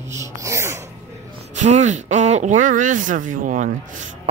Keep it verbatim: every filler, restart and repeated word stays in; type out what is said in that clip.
Uh, where is everyone?